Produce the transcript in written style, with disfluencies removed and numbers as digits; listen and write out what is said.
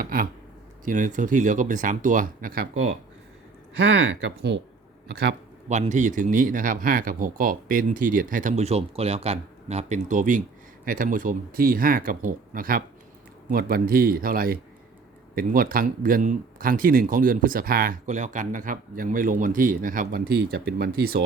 อ้าว ที่เหลือก็เป็น 3 ตัวนะครับ ก็ 5 กับ 6 นะครับ วันที่จะถึงนี้นะครับ 5 กับ 6 ก็เป็นทีเด็ดให้ท่านผู้ชมก็แล้วกันนะครับเป็นตัววิ่งให้ท่านผู้ชมที่ 5 กับ 6 นะครับ งวดวันที่เท่าไหร่ เป็นงวดครั้งเดือนครั้งที่ 1 ของเดือนพฤษภาก็แล้วกันนะครับ ยังไม่ลงวันที่นะครับ วันที่จะเป็นวันที่